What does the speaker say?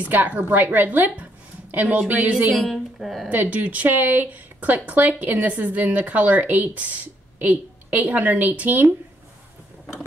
Got her bright red lip, and we'll be using the Doucce Click Click, and this is in the color 818.